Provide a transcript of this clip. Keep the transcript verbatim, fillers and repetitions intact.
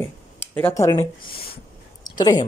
ඒකත් හරිනේ. එතකොට එහෙම.